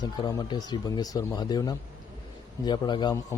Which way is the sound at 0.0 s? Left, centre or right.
Centre.